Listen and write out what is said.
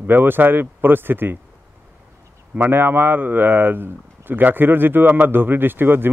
ব্যৱসায়ৰ পৰিস্থিতি মানে আমাৰ গাখীৰৰ যিটো আমাৰ ধুবুৰী ডিষ্ট্ৰিক্টত।